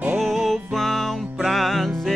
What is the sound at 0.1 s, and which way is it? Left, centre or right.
Music, centre.